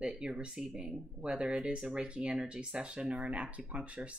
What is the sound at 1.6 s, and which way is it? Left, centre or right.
Speech, centre.